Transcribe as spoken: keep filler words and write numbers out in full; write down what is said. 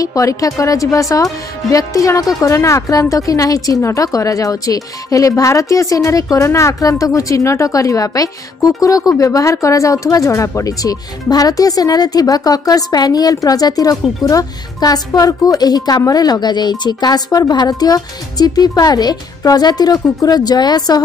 ପରୀକ୍ଷା କରାଯିବା ସହ ବ୍ୟକ୍ତି ଜଣକ କରୋନା ଆକ୍ରାନ୍ତ କି ନାହିଁ ଚିହ୍ନଟ କରାଯାଉଛି। ହେଲେ ଭାରତୀୟ ସେନାରେ କରୋନା ଆକ୍ରାନ୍ତଙ୍କୁ ଚିହ୍ନଟ କରିବା ପାଇଁ କୁକୁରକୁ ବ୍ୟବହାର କରାଯାଉଥିବା ଜଣାପଡ଼ିଛି। ଭାରତୀୟ ସେନାରେ ଥିବା କକର ସ୍ପାନିଏଲ ପ୍ରଜାତିର କୁକୁର କାସ୍ପରକୁ ଏହି କାମରେ ଲଗାଯାଇଛି। କାସ୍ପର ଭାରତୀୟ ଚିପିପାରେ ପ୍ରଜାତିର କୁକୁର ଜୟା ସହ।